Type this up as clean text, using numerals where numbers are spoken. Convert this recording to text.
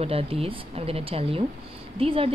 What are these? I'm going to tell you. These are the